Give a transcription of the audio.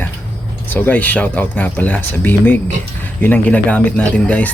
So guys, shout out nga pala sa BMEG. Yun ang ginagamit natin guys.